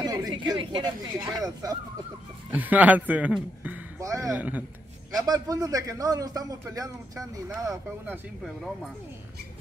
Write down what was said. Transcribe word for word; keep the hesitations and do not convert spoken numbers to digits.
No brinques, Juan, ni que fuera sapo. Ah, sí. Vaya. El punto de que no, no estamos peleando mucha ni nada, fue una simple broma. Sí.